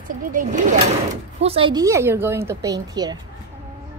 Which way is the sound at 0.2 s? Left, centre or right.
Right.